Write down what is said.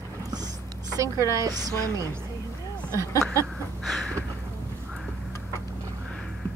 Synchronized swimming.